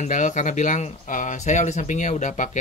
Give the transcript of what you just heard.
Andal karena bilang saya oli sampingnya udah pakai.